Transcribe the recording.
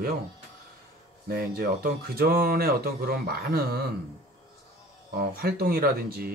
네, 이제 어떤 그 전에 어떤 그런 많은 활동이라든지.